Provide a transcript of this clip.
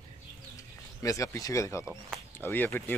मैं इसका पीछे का दिखाता हूँ। अभी ये फिट नहीं।